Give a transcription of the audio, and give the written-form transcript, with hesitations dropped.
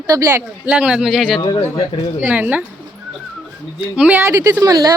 तर ब्लॅक लग्नात म्हणजे ह्याच्यात नाही ना. मी आधी तेच म्हणलं.